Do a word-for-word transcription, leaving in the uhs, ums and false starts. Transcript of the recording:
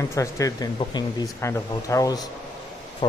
Interested in booking these kind of hotels for.